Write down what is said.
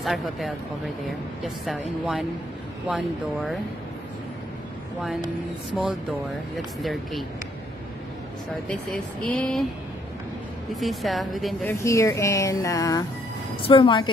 Our hotel over there. Just in one door, one small door. That's their gate. So this is within there here in supermarket.